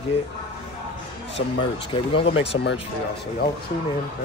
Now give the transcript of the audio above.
Get some merch, okay? We're gonna go make some merch for y'all. So y'all tune in.